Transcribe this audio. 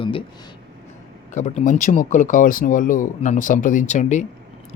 కాబట్టి మంచి మొక్కలు కావాల్సిన వాళ్ళు నన్ను సంప్రదించండి.